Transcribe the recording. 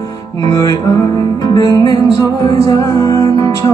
Người ơi đừng nên dối gian cho.